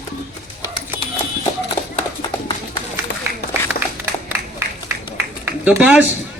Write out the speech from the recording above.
Dubash.